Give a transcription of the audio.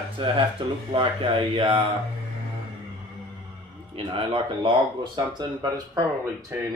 To have to look like a you know, like a log or something, but it's probably turned.